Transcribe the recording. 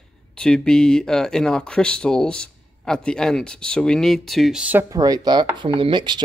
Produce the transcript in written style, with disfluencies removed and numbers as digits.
to be in our crystals at the end. So we need to separate that from the mixture.